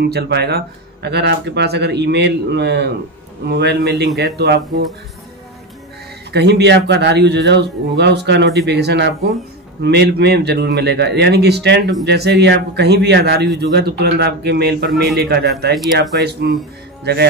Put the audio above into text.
चल पाएगा। अगर आपके पास अगर ईमेल मोबाइल में लिंक है तो आपको कहीं भी आपका आधार यूज होगा उसका नोटिफिकेशन आपको मेल में ज़रूर मिलेगा। यानी कि इंस्टेंट जैसे कि आपको कहीं भी आधार यूज होगा तो तुरंत आपके मेल पर मेल एक आ जाता है कि आपका इस जगह।